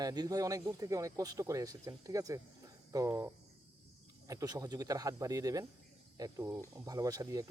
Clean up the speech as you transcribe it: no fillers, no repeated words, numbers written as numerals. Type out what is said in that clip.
দিদিভাই অনেক দূর থেকে অনেক কষ্ট করে এসেছেন, ঠিক আছে? তো একটু সহযোগিতার হাত বাড়িয়ে দেবেন, একটু ভালোবাসা দিয়ে একটু।